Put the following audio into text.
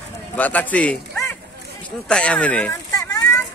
Mbak taksi. Entek ya ini. Entek, Mas.